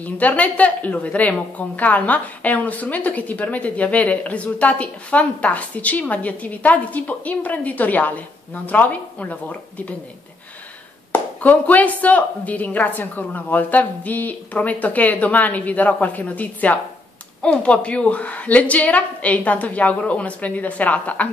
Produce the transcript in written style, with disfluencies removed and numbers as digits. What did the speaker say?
Internet, lo vedremo con calma, è uno strumento che ti permette di avere risultati fantastici, ma di attività di tipo imprenditoriale. Non trovi un lavoro dipendente. Con questo vi ringrazio ancora una volta, vi prometto che domani vi darò qualche notizia un po' più leggera e intanto vi auguro una splendida serata.